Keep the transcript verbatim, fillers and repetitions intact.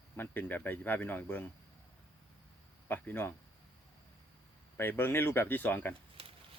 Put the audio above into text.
มันเป็นแบบใดที่พาพี่น้องเบิ่ง ไปพี่น้อง ไปเบิ่งในรูปแบบที่สองกัน